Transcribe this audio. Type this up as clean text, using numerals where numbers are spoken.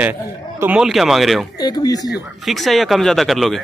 तो मोल क्या मांग रहे हो? 1.20। फिक्स है या कम ज़्यादा कर लोगे?